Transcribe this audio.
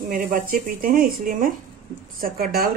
मेरे बच्चे पीते हैं इसलिए मैं शक्कर डाल।